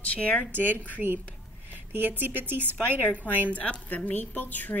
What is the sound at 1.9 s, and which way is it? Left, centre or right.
Speech, right.